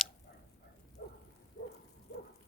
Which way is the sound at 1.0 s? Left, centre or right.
Left.